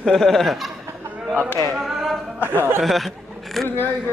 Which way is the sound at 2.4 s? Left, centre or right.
Right.